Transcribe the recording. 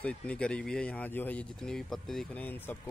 तो इतनी गरीबी है यहाँ जो है, ये जितने भी पत्ते दिख रहे हैं इन सबको।